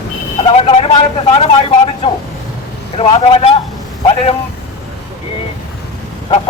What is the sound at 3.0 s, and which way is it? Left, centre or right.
Speech, left.